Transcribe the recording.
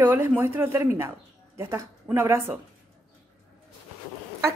Luego les muestro el terminado. Ya está, un abrazo.